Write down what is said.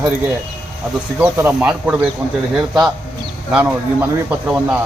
ಅರ್ಹರಿಗೆ ಅದು ಸಿಗೋ ಥರ ಮಾಡಿಕೊಡ್ಬೇಕು ಅಂತೇಳಿ ಹೇಳ್ತಾ ನಾನು ಈ ಮನವಿ ಪತ್ರವನ್ನು.